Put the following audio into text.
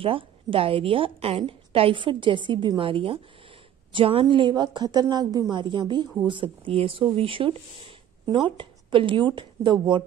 Diarrhoea and typhoid जैसी बीमारियां, जानलेवा खतरनाक बीमारियां भी हो सकती है। So we should not pollute the water.